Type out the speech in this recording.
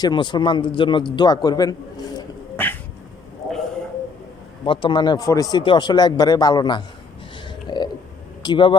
মুসলমানদের জন্য দোয়া করবেন। বর্তমানে পরিস্থিতি আসলে একবারে ভালো না। কিভাবে।